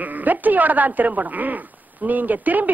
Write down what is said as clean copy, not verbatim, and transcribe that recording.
வெற்றியோட தான் திரும்பணும். நீங்க திரும்பி.